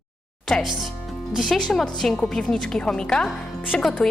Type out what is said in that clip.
Cześć! W dzisiejszym odcinku Piwniczki Chomika przygotuję